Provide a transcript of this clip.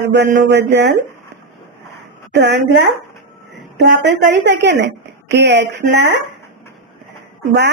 કાર્બનનું વજન 3 ગ્રામ. તો આપણે કરી શકીએ ને કે એક્સ ના 12.